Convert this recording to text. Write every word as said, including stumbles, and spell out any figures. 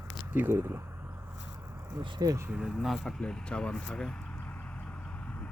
কি করে দিল? শেষ, না কাটলে চাবান থাকে।